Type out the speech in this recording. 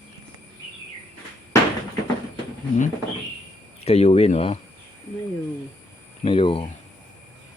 แกอยู่วินเหรอ ไม่อยู่ ไม่รู้